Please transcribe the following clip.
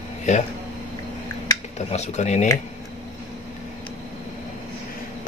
Ya. Kita masukkan ini.